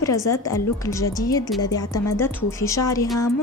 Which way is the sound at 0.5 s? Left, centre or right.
Centre.